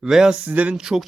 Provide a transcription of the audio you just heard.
Veya sizlerin çok.